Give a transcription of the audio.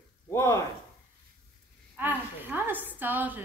1. Ah, tha nostalgia.